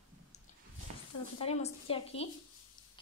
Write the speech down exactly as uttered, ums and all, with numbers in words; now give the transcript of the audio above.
Esto lo quitaremos de aquí.